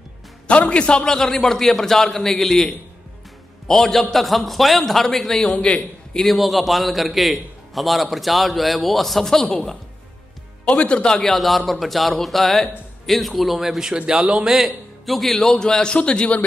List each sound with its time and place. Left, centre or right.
0.5 s a man's voice: left
1.1 s a man's voice: centre
5.6 s a man's voice: left
6.2 s a man's voice: centre
10.6 s speech: left
11.1 s a man's voice: centre
15.0 s a man's voice: centre
15.5 s a man's voice: centre